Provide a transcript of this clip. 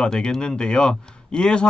되겠는데요. 이 회사